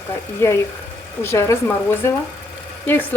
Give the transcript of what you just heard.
Я їх вже розморозила. Я їх.